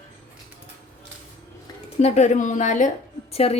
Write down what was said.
എന്നിട്ടൊരു 3-4 ചെറിയ